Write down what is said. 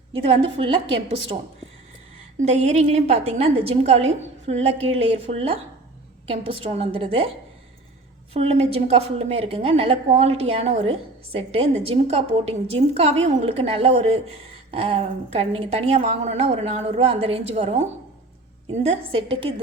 இது வந்து ஃபுல்லாக கெம்பு ஸ்டோன். இந்த இயரிங்லேயும் பார்த்தீங்கன்னா இந்த ஜிம்காலையும் ஃபுல்லாக கீழே லேயர் ஃபுல்லாக கெம்பு ஸ்டோன் வந்துடுது. ஃபுல்லுமே ஜிம்கா ஃபுல்லுமே இருக்குங்க. நல்ல குவாலிட்டியான ஒரு செட்டு. இந்த ஜிம்கா போட்டிங் ஜிம்காவே உங்களுக்கு நல்ல ஒரு நீங்கள் தனியாக வாங்கணுன்னா ஒரு 400 ரூவா அந்த ரேஞ்ச் வரும். இந்த செட்டுக்கு.